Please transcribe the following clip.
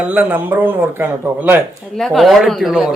നല്ല നമ്പർ 1 വർക്കാണ് കേട്ടോ, അല്ലേ? ക്വാളിറ്റി ഉള്ള.